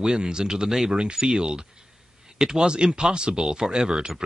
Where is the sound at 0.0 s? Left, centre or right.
Right.